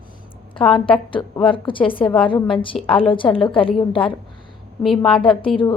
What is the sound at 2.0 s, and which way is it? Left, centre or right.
Speech, centre.